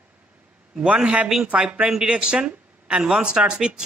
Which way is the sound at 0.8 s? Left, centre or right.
Right.